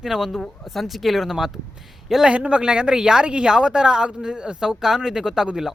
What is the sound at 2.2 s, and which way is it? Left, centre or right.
A woman's voice, right.